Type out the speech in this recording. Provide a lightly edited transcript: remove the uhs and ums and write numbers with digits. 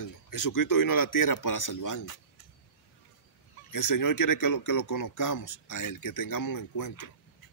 Jesucristo vino a la tierra para salvarnos. El Señor quiere que lo conozcamos a Él, que tengamos un encuentro.